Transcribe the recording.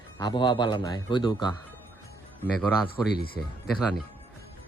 আবহাওয়া বালা নাই, ওই দৌকা মেঘরাজ করিলিছে, দেখরানি।